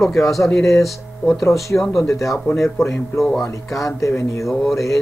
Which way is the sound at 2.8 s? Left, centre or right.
Left.